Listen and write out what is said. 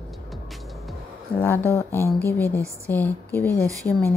Ladle and give it a stir. Give it a few minutes.